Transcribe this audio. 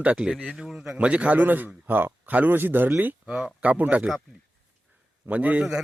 टाकली. हे निवडून टाकली. म्हणजे खालून, हा, खालून अशी धरली, हो. कापून टाकली. कापली. म्हणजे. वरचं.